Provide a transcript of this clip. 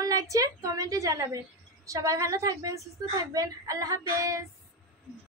লাগছে কমেন্টে জানাবেন। সবাই ভালো থাকবেন, সুস্থ থাকবেন। আল্লাহ হাফেজ।